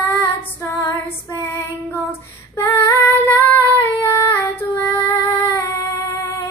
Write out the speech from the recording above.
That star-spangled banner yet wave?